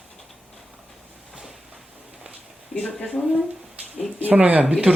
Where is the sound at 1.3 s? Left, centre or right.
Centre.